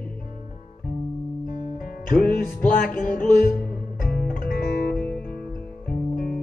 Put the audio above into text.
Bruised black and blue.